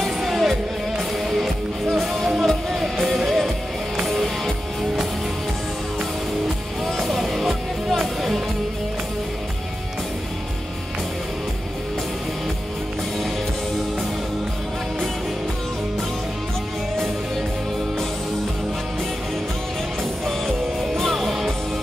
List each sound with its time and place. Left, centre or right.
0.2 s music: centre
7.0 s music: centre
20.2 s music: centre